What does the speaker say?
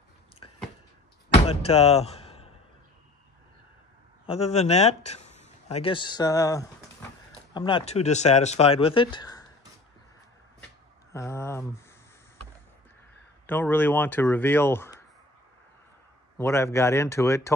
But other than that, I guess I'm not too dissatisfied with it. Don't really want to reveal what I've got into it.